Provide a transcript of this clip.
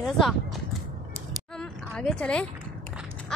रज़ा। हम आगे चलें।